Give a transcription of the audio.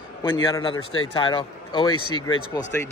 Win yet another state title, OAC grade school state.